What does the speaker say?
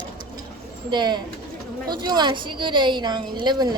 네, 소중한 시그레이랑 11.